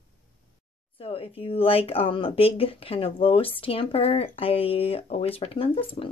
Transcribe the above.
So if you like a big kind of low stamper, I always recommend this one.